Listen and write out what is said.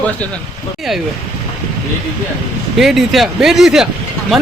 Bus station આવ્યું. 2 દી થયા, 2 દી થયા.